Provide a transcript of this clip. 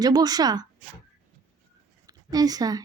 Boşa. Neyse.